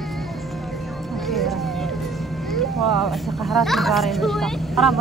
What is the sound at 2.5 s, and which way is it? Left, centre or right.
A child's voice, centre.